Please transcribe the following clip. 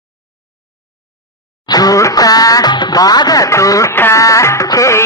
చూస్తా బాగా చూస్తా.